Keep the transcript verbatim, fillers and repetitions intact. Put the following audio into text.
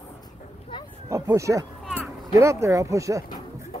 I'll push you. Get up there, I'll push you.